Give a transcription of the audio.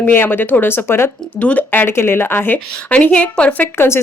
मी यामध्ये थोडंसं परत दूध ॲड केलेलं आहे आणि ही एक परफेक्ट.